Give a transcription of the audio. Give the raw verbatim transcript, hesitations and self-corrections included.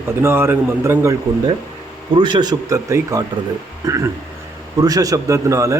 பதினாறு மந்திரங்கள் கொண்ட புருஷ சுக்தத்தை காட்டுறது. புருஷ சப்தத்தினால.